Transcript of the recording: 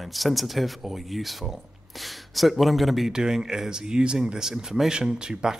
Sensitive or useful. So what I'm going to be doing is using this information to back